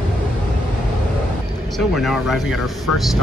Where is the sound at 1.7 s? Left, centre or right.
Centre.